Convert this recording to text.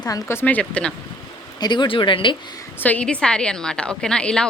అందుకోసమే చెప్తున్నా. ఇది కూడా చూడండి. సో ఇది శారీ అనమాట, ఓకేనా? ఇలా.